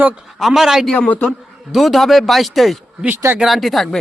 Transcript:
আমার আইডিয়া মতন দুধ হবে 22-23, 20টা গ্যারান্টি থাকবে।